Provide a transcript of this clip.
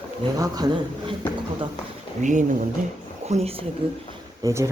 내가 가는 헤드쿼터 위에 있는 건데 코니세그.